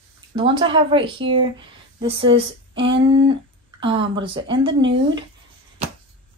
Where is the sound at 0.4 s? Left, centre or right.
Centre.